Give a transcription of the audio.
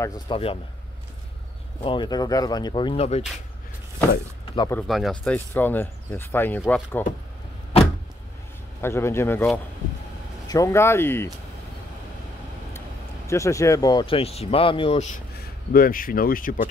Tak zostawiamy. Mówię, tego garba nie powinno być. Tutaj dla porównania z tej strony jest fajnie gładko. Także będziemy go ciągali. Cieszę się, bo części mam już. Byłem w Świnoujściu po